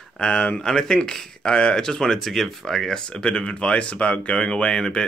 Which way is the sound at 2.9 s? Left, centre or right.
Left.